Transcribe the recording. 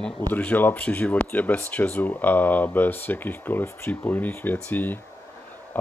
Udržela při životě bez ČEZu a bez jakýchkoliv přípojných věcí.